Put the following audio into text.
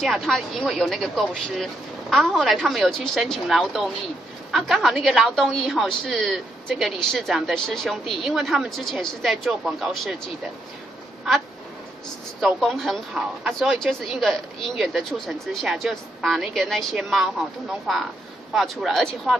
下，他因为有那个构思，啊，后来他们有去申请劳动役，啊，刚好那个劳动役哈是这个理事长的师兄弟，因为他们之前是在做广告设计的，啊，手工很好啊，所以就是一个因缘的促成之下，就把那些猫哈通通画出来，而且画。